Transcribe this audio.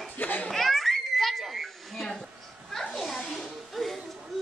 Gotcha. Hi, Abby.